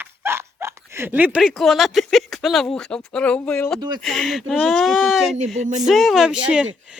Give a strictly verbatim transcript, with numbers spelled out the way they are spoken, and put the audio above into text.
Ліприкона, ти як вона вуха поробила. Доця, ну трошечки Ай, тетяни, бо в мене це вообще. руки грязні.